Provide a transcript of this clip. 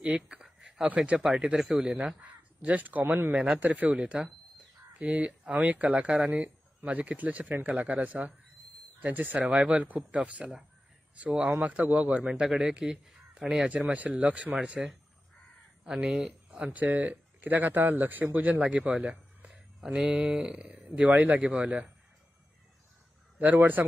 एक हांव खंयच्या पार्टी तर्फे उलयना, जस्ट कॉमन मॅना तर्फे उलयता की हांव एक कलाकार आनी म्हाजे कितलेशे फ्रेंड कलाकार आसा जांचे सर्वायवल खूब टफ जाला. सो हांव मागता गोवा गोवोरमेंटा कडेन की ताणें हाचेर मातशें लक्ष मारचें आनी आमचें कित्याक आतां लक्ष्मीपुजन लागीं पावल्या आनी दिवाळी लागीं पावल्या. दर वर्सा.